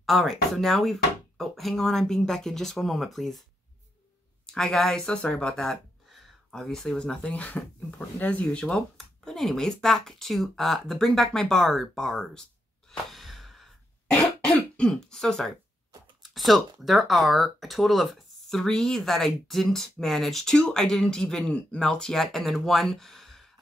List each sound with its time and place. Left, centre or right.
0.0 s speech: centre
4.5 s speech: centre
12.9 s a sound: centre
14.4 s throat clearing: centre
16.2 s speech: centre